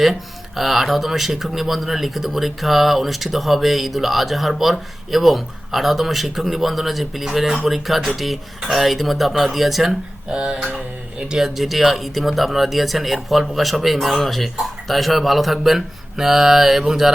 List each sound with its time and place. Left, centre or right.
0.0 s speech: centre
10.2 s a sound: centre
10.8 s speech: centre